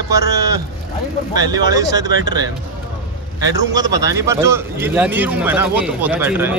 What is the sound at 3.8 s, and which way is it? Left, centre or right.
A man's voice, centre.